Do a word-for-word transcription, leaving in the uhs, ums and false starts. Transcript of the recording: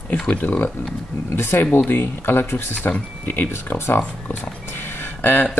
If we disable the electric system, the A B S goes off, goes on. Uh,